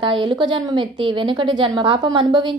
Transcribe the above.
ఎలుక జన్మమెత్తి వెనుకటి జన్మ పాపం అనుభవించి.